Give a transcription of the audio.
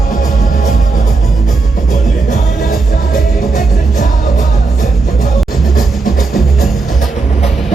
बुलढाण्याचा एकच छावा.